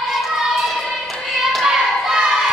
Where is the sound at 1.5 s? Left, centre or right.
Centre.